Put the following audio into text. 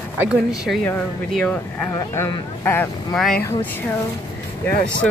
I'm going to show you a video at my hotel. Yeah, so.